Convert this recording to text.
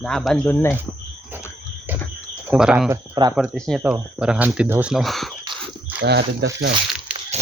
Na-abandon na eh. Itong properties niya to. Parang haunted house, no? Haunted house na eh.